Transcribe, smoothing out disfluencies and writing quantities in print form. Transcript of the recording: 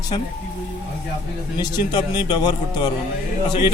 নিশ্চিন্ত আপনি ব্যবহার করতে পারবেন। আচ্ছা, এটা।